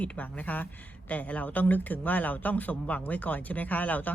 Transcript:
ผิดหวังนะคะ แต่เราต้องนึกถึงว่าเราต้องสมหวังไว้ก่อนใช่ไหมคะ เราต้อง